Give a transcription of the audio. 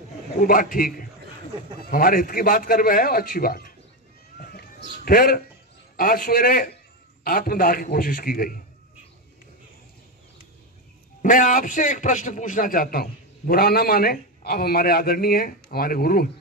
वो बात ठीक है, हमारे हित की बात कर रहे हैं, अच्छी बात है। फिर आज सवेरे आत्मदाह की कोशिश की गई। मैं आपसे एक प्रश्न पूछना चाहता हूं, बुरा ना माने, आप हमारे आदरणीय हैं, हमारे गुरु।